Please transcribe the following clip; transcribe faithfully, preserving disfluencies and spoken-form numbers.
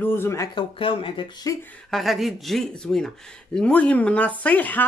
اللوز ومع كاوكاو مع داكشي، راه غادي تجي زوينة. المهم نصيحة.